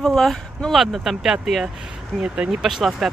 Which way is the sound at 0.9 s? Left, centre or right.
Centre.